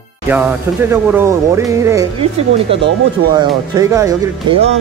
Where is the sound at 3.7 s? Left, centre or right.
Centre.